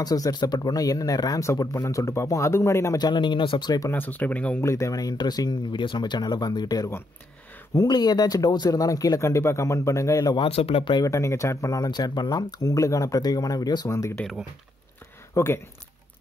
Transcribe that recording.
Processor support பண்ணோம், என்னென்ன RAM support பண்ணணும்னு சொல்லிட்டு பார்ப்போம். அதுக்கு முன்னாடி நம்ம சேனல் நீங்கள் இன்னும் சப்ஸ்கிரைப் பண்ணால் சப்ஸ்கிரைப் பண்ணுங்க. உங்களுக்கு தேவையான இன்ட்ரெஸ்டிங் வீடியோஸ் நம்ம சேனலில் வந்துகிட்டே இருக்கும். உங்களுக்கு ஏதாச்சும் டவுட்ஸ் இருந்தாலும் கீழே கண்டிப்பாக கமெண்ட் பண்ணுங்கள். இல்லை வாட்ஸ்அப்பில் ப்ரைவேட்டாக நீங்கள் சேட் பண்ணாலும் சேட் பண்ணலாம். உங்களுக்கான பிரத்யேகமான வீடியோஸ் வந்துக்கிட்டே இருக்கும். ஓகே.